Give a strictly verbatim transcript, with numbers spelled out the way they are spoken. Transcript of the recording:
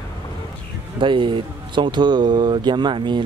दाइ, चौथो गेममा हामी।